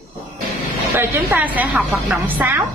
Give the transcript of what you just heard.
Và chúng ta sẽ học hoạt động 6.